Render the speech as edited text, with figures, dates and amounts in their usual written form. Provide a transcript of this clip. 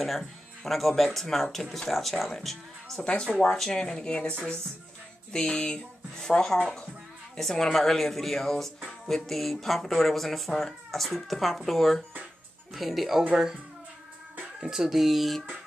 Winner when I go back to my protective style challenge. So thanks for watching, and again, this is the Frohawk. It's in one of my earlier videos with the pompadour that was in the front. I swooped the pompadour, pinned it over into the